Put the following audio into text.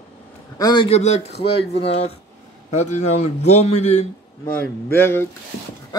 En ik heb lekker gewerkt vandaag. Het is namelijk vomiting, mijn werk.